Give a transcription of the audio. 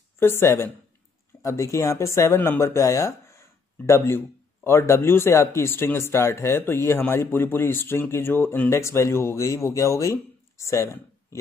फिर 7। अब देखिए यहाँ पे 7 नंबर पे आया W, और W से आपकी स्ट्रिंग स्टार्ट है, तो ये हमारी पूरी पूरी स्ट्रिंग की जो इंडेक्स वैल्यू हो गई वो क्या हो गई, 7।